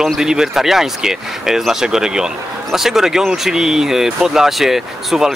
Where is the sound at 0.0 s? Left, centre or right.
Centre.